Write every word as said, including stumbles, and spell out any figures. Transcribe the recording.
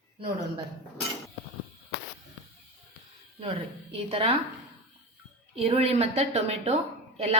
ನೋಡೋಣ ಬರ್ರಿ. ನೋಡ್ರಿ, ಈ ಥರ ಈರುಳ್ಳಿ ಮತ್ತು ಟೊಮೆಟೊ ಎಲ್ಲ.